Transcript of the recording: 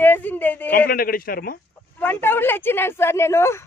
చేసిండేది. Complaint ఎక్కడ ఇచ్చినారమ్మా? One town లో ఇచ్చినాను సార్ నేను.